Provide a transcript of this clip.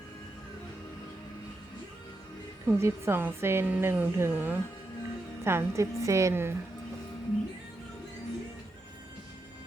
ถึง 12 เซน 1 ถึง 30 เซน